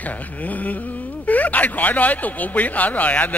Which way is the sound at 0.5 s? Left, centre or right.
Left.